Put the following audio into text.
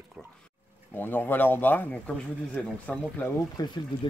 Quoi. Bon, nous revoilà en bas. Donc comme je vous disais, donc ça monte là-haut, préfil de